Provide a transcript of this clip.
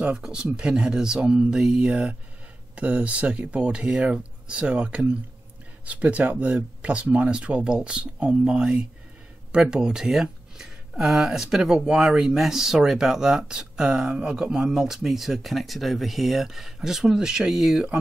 So I've got some pin headers on the circuit board here, so I can split out the plus and minus 12 volts on my breadboard here. It's a bit of a wiry mess, sorry about that. I've got my multimeter connected over here. I just wanted to show you,